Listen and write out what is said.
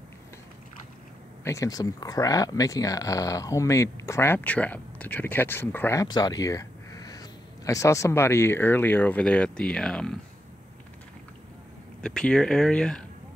Making some crab, making a homemade crab trap to try to catch some crabs out here. I saw somebody earlier over there at the pier area.